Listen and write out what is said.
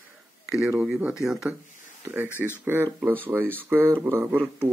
Clear होगी बात यहाँ तक। तो x square plus y square बराबर 2।